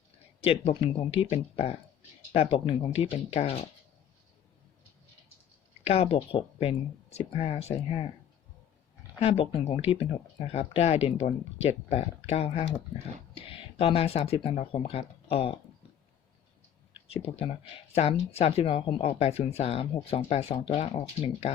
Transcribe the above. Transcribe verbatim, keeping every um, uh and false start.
เจ็ดบวกหนึ่งคงที่เป็นแปด แปดบวกหนึ่งคงที่เป็นเก้า เก้าบวกหกเป็นสิบห้าใส่ห้า ห้าบวกหนึ่งคงที่เป็นหกนะครับ ได้เด่นบนเจ็ด แปด เก้า ห้า หกนะครับ ต่อมาสามสิบธันวาคมครับ ออก สิบหกธันวาคมสาม สามสิบธันวาคมออกแปดศูนย์สาม หกสองแปด สองตัวล่างออกหนึ่งเก้า